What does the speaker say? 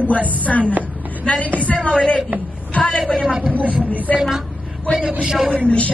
Kubwa sana, na nikisema weledi pale kwenye mapungufu mlisema, kwenye kushauri.